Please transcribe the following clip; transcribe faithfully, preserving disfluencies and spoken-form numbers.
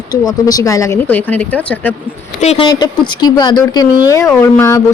একটু অত বেশি গায়ে লাগেনি। তো এখানে দেখতে পাচ্ছ একটা, তো এখানে একটা পুচকি বাদরকে নিয়ে ওর মা।